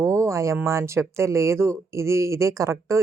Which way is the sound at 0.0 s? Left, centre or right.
Right.